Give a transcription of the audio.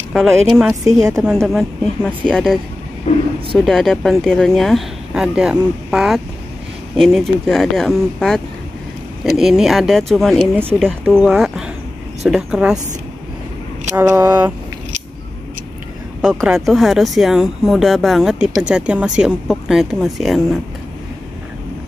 Kalau ini masih ya teman-teman, nih masih ada, sudah ada pentilnya, ada 4. Ini juga ada 4. Dan ini ada, cuman ini sudah tua, sudah keras. Kalau okra tuh harus yang muda banget, dipencetnya masih empuk, nah itu masih enak.